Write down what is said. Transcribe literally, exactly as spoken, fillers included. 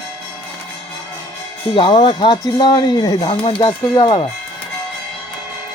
তুই আলাদা খাওয়ার চিন্তা ভাবনা নেই, ধান মান চাষ করবি আলাদা।